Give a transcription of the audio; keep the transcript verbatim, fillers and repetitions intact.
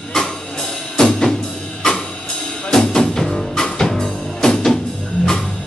(no speech)